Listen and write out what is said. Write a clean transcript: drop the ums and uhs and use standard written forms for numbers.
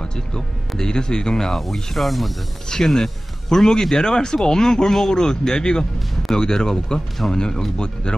하지 또? 근데 이래서 이 동네 오기 싫어하는 건데 미치겠네. 골목이 내려갈 수가 없는 골목으로 내비가. 여기 내려가 볼까? 잠깐만요. 여기 뭐 내려.